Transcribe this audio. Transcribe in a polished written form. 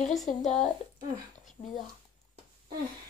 C'est de la... C'est bizarre.